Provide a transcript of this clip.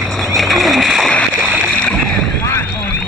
Hot on.